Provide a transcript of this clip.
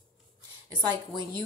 It's like when you